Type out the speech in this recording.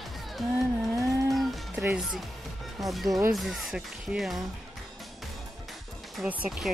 13. Ó, 12 isso aqui, ó. Esse aqui,